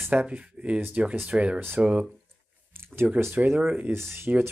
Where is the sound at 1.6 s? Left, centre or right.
Right.